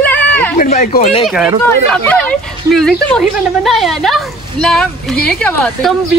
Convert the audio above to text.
एक मिनट, मैं एक और लेके आया, रुको। म्यूजिक तो वही मैंने बनाया है ना। ना, ये क्या बात है? तुम।